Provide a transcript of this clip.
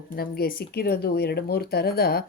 ನಮಗೆ ಸಿಕ್ಕಿರೋದು 2-3 ಥರದ.